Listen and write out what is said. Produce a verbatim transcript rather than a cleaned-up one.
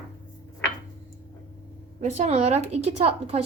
Ve son olarak iki tatlı kaşığı.